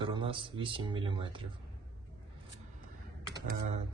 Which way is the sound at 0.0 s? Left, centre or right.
Centre.